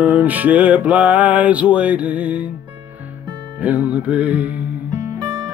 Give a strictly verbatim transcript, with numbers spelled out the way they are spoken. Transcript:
Ship lies waiting in the bay.